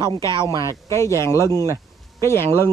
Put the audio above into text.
Không cao mà cái dàn lưng nè, cái dàn lưng.